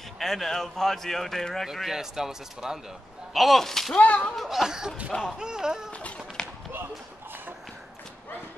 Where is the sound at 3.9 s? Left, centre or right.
Left.